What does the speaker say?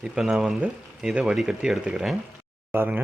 இப்போ நான் வந்து இதை வடிகட்டி எடுத்துக்கிறேன். பாருங்கள்.